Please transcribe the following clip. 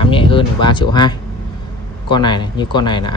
Nhẹ hơn là 3,2 triệu. Con này, như con này là.